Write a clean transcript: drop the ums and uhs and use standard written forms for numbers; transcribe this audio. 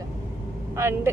ഉണ്ട്.